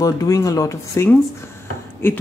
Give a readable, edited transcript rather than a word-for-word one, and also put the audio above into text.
Doing a lot of things. It